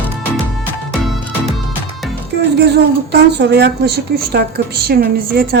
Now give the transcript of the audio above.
Göz göz olduktan sonra yaklaşık 3 dakika pişirmemiz yeterli.